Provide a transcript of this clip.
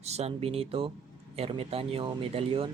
San Benito, Ermitaño Medallion.